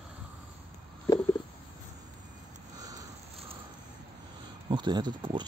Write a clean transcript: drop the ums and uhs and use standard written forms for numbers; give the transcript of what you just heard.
Ух ты, этот порт.